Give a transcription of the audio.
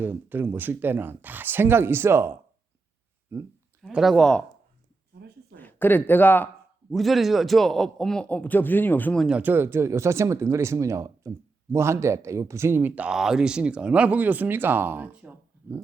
들어 모실 때는 다 생각이 있어. 응? 그러고 잘하셨어요. 그래 내가 우리 절에 저 부처님이 없으면요, 저 요사체만 덩그리 있으면요, 좀 뭐 한데 요 부처님이 딱 이렇게 있으니까 얼마나 보기 좋습니까? 그렇죠.